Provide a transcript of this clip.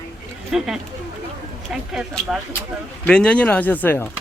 창피해서 말도 못하고. 몇 년이나 하셨어요?